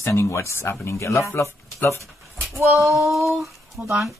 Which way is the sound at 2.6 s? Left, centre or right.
Right.